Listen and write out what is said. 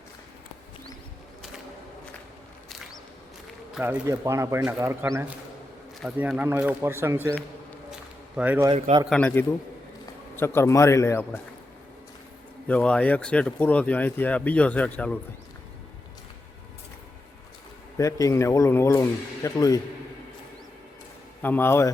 આવી ગયા ભાણાભાઈના કારખાને. આ ત્યાં નાનો એવો પ્રસંગ છે, તો હાયરો હાયર કારખાને કીધું ચક્કર મારી લે આપણે. જો આ એક સેટ પૂરો થયો, અહીંથી આ બીજો સેટ ચાલુ થાય. પેકિંગ ને ઓલું ને ઓલું ને કેટલું આમાં આવે.